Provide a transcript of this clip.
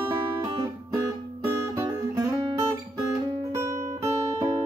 (no speech)